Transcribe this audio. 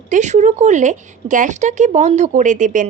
শুরু করলে গ্যাসটাকে বন্ধ করে দেবেন।